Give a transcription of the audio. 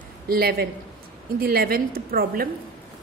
11. In the 11th problem,